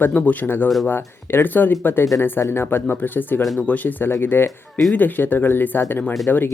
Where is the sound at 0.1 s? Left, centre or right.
Left.